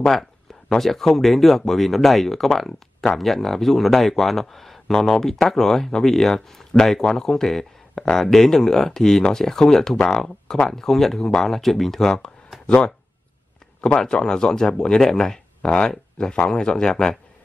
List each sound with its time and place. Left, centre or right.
0.7 s speech: centre
13.7 s speech: centre